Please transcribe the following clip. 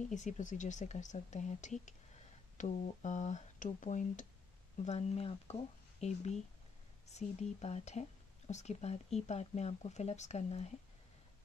इसी प्रोसीजर से कर सकते हैं, ठीक। तो 2.1 में आपको ABCD part है, उसके बाद ई पार्ट में आपको फिलअप्स करना है।